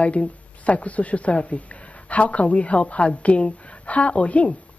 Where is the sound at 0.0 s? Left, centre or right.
Left.